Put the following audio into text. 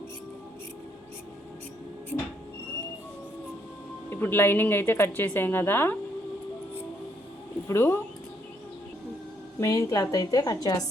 ఇప్పుడు లైనింగ్ అయితే కట్ చేసాం కదా, ఇప్పుడు మెయిన్ క్లాత్ అయితే కట్ చేస్తాం.